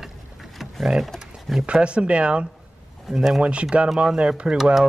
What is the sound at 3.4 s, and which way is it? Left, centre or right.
Speech, right.